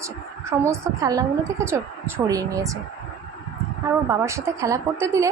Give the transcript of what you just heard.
সমস্ত খেলনাগুলো দেখেছো ছড়িয়ে নিয়েছে। আর ওর বাবার সাথে খেলা করতে দিলে।